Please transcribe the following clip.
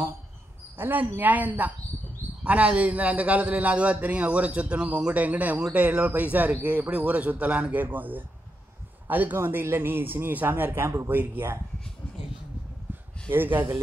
அதெல்லாம் நியாயம்தான். ஆனால் அது அந்த காலத்துல எல்லாம் அதுவாக தெரியும், ஊரை சுற்றணும், உங்கள்கிட்ட எங்கிட்ட உங்கள்கிட்ட எவ்வளோ பைசா இருக்குது, எப்படி ஊரை சுற்றலான்னு கேட்கும். அது அதுக்கும் வந்து இல்லை, நீ சாமியார் கேம்புக்கு போயிருக்கியா, எதுக்காக?